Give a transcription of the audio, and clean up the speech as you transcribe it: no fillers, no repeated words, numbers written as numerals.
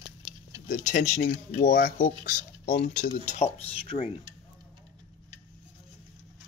The tensioning wire hooks onto the top string.